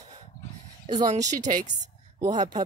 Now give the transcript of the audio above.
As long as she takes, we'll have puppies.